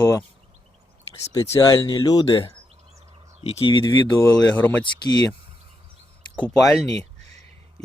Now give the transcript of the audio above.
Спеціальні люди, які відвідували громадські купальні.